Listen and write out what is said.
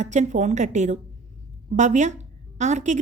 അച്ഛൻ phone cut ചെയ്തു. Bhavya, RK.